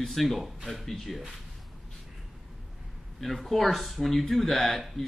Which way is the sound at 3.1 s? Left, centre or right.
Centre.